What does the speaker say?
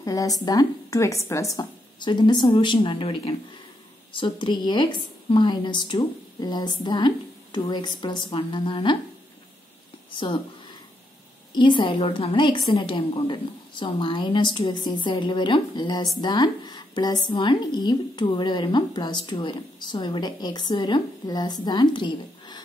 Less than 2x plus 1. So ഇതിന്റെ solution കണ്ടുപിടിക്കണം. So 3x minus 2 less than 2x plus 1 എന്നാണ്. So ഈ സൈഡിലോട്ട് നമ്മൾ എക്സിന്റെ ടേം കൊണ്ടുവരുന്നു. So minus 2x ഈ സൈഡിൽ വരും, less than plus 1, ഈ 2 ഇവിടെ വരുമ്പം പ്ലസ് 2 വരും. സോ ഇവിടെ എക്സ് വരും, ലെസ് ദാൻ 3 വരും.